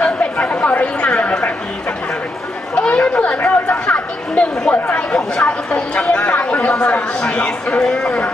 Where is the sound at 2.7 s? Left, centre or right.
Centre.